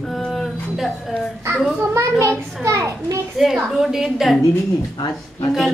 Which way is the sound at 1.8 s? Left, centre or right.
Right.